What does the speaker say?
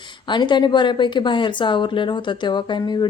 आणि त्याने बऱ्यापैकी बाहेरचं आवरलेलं होतं, तेव्हा काय मी.